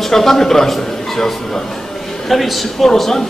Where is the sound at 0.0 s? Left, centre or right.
Centre.